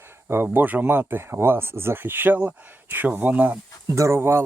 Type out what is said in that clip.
Божа Мати вас захищала, щоб вона дарувала.